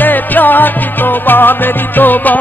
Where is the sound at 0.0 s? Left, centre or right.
Left.